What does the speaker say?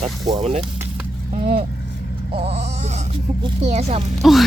ตัดขัวมันเด้ เหียซ้ำ